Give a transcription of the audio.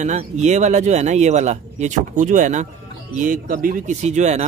है ना, ये वाला जो है ना, ये वाला, ये छुटकू जो है ना, ये कभी भी किसी जो है ना।